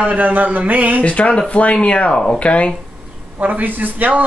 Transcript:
Never done nothing to me. He's trying to flame you out, okay? What if he's just yelling?